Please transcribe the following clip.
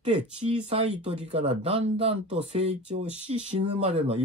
て小さい時からだんだんと成長し死ぬまでのい